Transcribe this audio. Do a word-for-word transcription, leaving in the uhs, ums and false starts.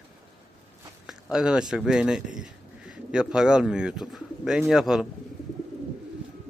Arkadaşlar beğeni ya para almıyor YouTube. Beğeni yapalım.